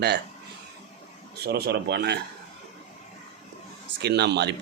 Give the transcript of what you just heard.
சொர சொரப்பான ஸ்கின்னாக மாறி.